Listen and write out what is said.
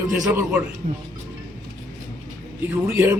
ಹೆಸರು ಬರ್ಕೊಡ್ರಿ. ಈಗ ಹುಡುಗಿ.